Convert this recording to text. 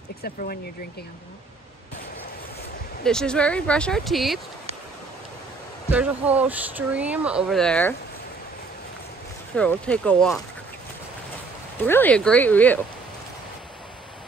Except for when you're drinking alcohol. This is where we brush our teeth. There's a whole stream over there. So we'll take a walk. Really a great view.